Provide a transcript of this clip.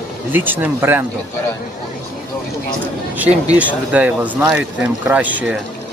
Личным брендом. Чим більше людей вас знають, тим краще.